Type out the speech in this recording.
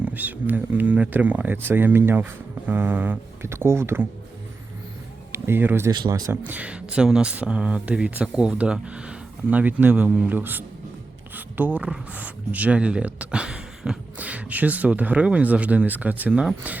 Ось, не тримається. Я міняв під ковдру і розійшлася. Це у нас, дивіться, ковдра, навіть не вимовлю. Сторфджелет. 600 гривень, завжди низька ціна.